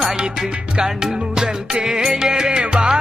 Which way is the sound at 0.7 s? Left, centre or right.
Right.